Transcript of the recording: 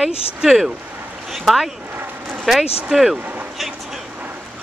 Base 2. Bye. Base 2. Take two.